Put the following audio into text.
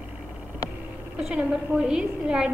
Question number 4 is write.